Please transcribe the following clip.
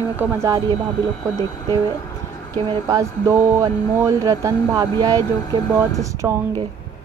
मेरे को मज़ा आ रही है भाभी लोग को देखते हुए कि मेरे पास दो अनमोल रतन भाभियाँ है जो कि बहुत स्ट्रॉन्ग है।